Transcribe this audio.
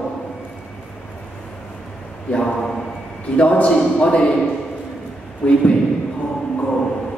有幾多次我哋會被控告？